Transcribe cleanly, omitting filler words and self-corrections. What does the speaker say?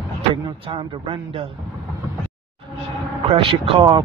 Take no time to render. Crash your car.